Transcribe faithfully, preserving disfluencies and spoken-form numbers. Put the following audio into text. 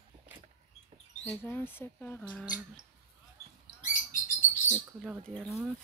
Les Inséparables، les couleurs ديالهم.